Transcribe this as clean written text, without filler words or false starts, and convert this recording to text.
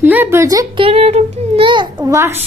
Ne böcek görüyorum ne vahşi.